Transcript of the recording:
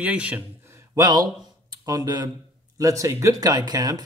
Well, on the, let's say, good guy camp,